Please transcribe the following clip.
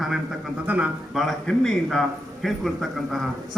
ಅಂತಕ್ಕಂಥದ್ದನ್ನ ಬಹಳ ಹೆಮ್ಮೆಯಿಂದ ಹೇಳ್ಕೊಳ್ತಕ್ಕಂತಹ.